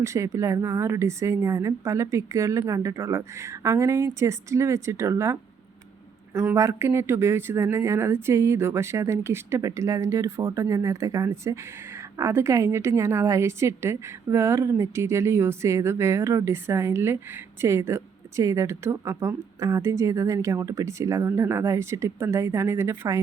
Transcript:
ഷേപ്പിലായിരുന്നു ആ ഒരു ഡിസൈൻ ഞാൻ പല പിക്കുകളിലും കണ്ടിട്ടുള്ളത്. അങ്ങനെ ഈ ചെസ്റ്റിൽ വെച്ചിട്ടുള്ള വർക്ക് നെറ്റ് ഉപയോഗിച്ച് തന്നെ ഞാനത് ചെയ്തു. പക്ഷേ അതെനിക്ക് ഇഷ്ടപ്പെട്ടില്ല. അതിന്റെ ഒരു ഫോട്ടോ ഞാൻ നേരത്തെ കാണിച്ച്. അത് കഴിഞ്ഞിട്ട് ഞാനത് അഴിച്ചിട്ട് വേറൊരു മെറ്റീരിയൽ യൂസ് ചെയ്ത് വേറൊരു ഡിസൈനിൽ ചെയ്തെടുത്തു. അപ്പം ആദ്യം ചെയ്തത് എനിക്കങ്ങോട്ട് പിടിച്ചില്ല. അതുകൊണ്ടാണ് അത് അഴിച്ചിട്ട് ഇപ്പം എന്താ ഇതാണ് ഇതിന്റെ ഫൈനൽ.